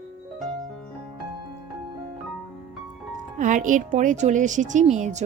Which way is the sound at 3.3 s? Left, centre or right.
Right.